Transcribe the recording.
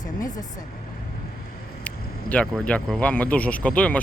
Не за себе. Дякую, дякую вам. Ми дуже шкодуємо.